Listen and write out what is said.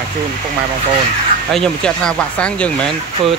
ជូនពុកម៉ែបងប្អូន។ ហើយខ្ញុំបញ្ជាក់ថាវ៉ាក់សាំងយើងមិនមែនធ្វើ